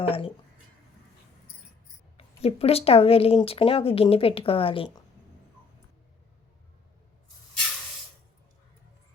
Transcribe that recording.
ఇప్పుడు స్టవ్ వెలిగించుకుని ఒక గిన్నె పెట్టుకోవాలి.